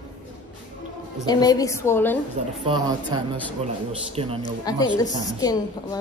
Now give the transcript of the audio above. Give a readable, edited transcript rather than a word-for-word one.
It may be swollen. Is that the faja tightness or like your skin on your I think the skin.